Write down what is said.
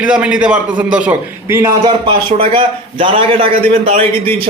দামে নিতে পারতেছেন দর্শক, 3500 টাকা। যারা আগে টাকা দিবেন তারাই কিন্তু।